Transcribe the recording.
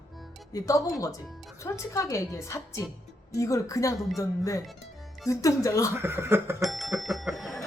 이 떠본 거지. 솔직하게 얘기해, 샀지. 이걸 그냥 던졌는데 눈동자가.